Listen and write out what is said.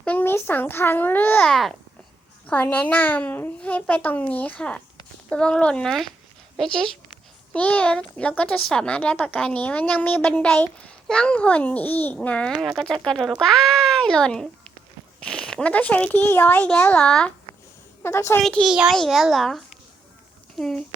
มันมีสองทางเลือก ขอแนะนำให้ไปตรงนี้ค่ะระวังหล่นนะ which is นี่เราก็จะสามารถได้ปากกานี้ มันยังมีบันไดล่องหนอีกนะ แล้วก็จะกระโดดลงไปหล่น มันต้องใช้วิธีย้อยอีกแล้วเหรอ มันต้องใช้วิธีย้อยอีกแล้วเหรอ